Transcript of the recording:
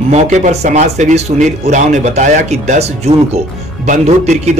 मौके पर समाज सेवी सुनील उरांव ने बताया कि 10 जून को बंधु तिर्की।